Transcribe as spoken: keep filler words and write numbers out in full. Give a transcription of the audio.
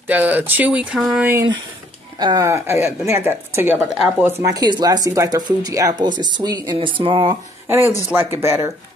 The chewy kind. Uh, I, I think I got to tell you about the apples. My kids last week liked their Fuji apples. It's sweet and it's small, and they just like it better.